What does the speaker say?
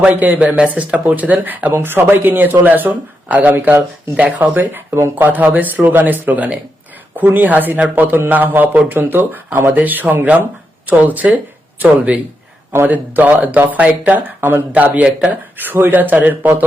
সবাইকে মেসেজটা পৌঁছে দেন এবং সবাইকে নিয়ে চলে আসুন। আগামীকাল দেখা হবে এবং কথা হবে স্লোগানে স্লোগানে। খুনি হাসিনার পতন না হওয়া পর্যন্ত আমাদের সংগ্রাম চলছে, চলবেই। আমাদের দফা একটা, আমাদের দাবি একটা, স্বৈরাচারের পতন।